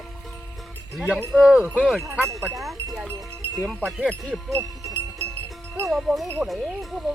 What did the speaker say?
เหลียงเออเฮ้ยครับ จ้าเสียอยู่ เตรียมประเทศที่อยู่ คือว่าบ่มีผู้ใดคือบ่